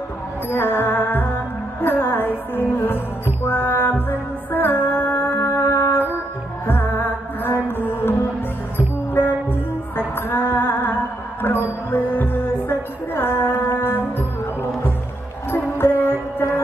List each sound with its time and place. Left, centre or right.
0.5 s music: left